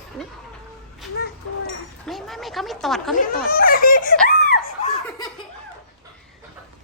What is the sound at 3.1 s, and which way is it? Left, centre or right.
Speech, left.